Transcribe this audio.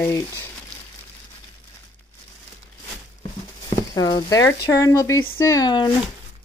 So their turn will be soon.